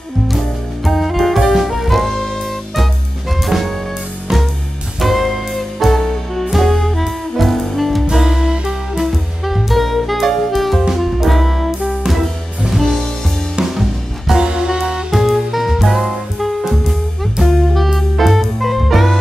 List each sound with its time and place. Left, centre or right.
0.8 s music: centre
3.4 s jazz: centre
5.0 s music: centre
8.1 s music: centre
13.7 s music: centre
14.4 s music: centre
15.0 s music: centre